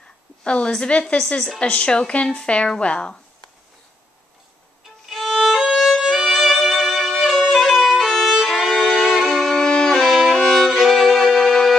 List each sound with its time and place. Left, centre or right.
0.4 s a woman's voice: centre
5.0 s violin: centre